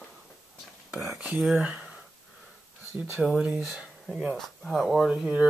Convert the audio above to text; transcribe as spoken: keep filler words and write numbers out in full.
Back here, it's utilities. You got hot water heater.